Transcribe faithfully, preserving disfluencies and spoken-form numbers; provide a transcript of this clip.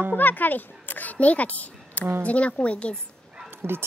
Kuba kale naye kati nze ngenda kuweegezi.